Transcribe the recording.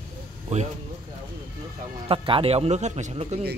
Ui. Tất cả đều ống nước hết mà sao nó cứng.